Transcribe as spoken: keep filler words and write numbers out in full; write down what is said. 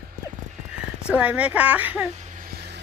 สวยไหมคะ?